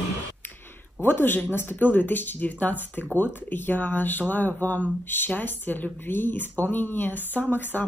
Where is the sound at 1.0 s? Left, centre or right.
Left.